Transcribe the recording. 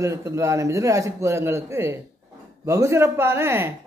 இருக்கின்றான மிதுன ராசிக்கூரங்களுக்கு வெகு சிறப்பான.